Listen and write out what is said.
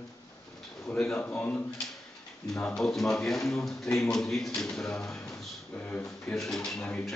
Polega on na odmawianiu tej modlitwy, która w pierwszej przynajmniej